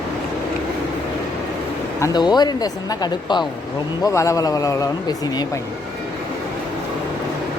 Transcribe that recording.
அந்த ஓரியன்டேஷன் தான் கடுப்பாகும். ரொம்ப வள வள வள வளன்னு பேசினே இருப்பாங்க.